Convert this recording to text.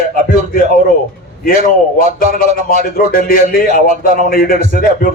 ಅಭಿವೃದ್ಧಿ ಅವರು ಏನು ವಾಗ್ದಾನಗಳನ್ನ ಮಾಡಿದ್ರು ಡೆಲ್ಲಿಯಲ್ಲಿ, ಆ ವಾಗ್ದಾನವನ್ನು ಈಡೇರಿಸಿದ್ರೆ ಅಭಿವೃದ್ಧಿ.